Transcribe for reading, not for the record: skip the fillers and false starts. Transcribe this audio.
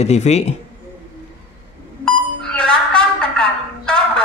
TV. Silakan tekan tombol.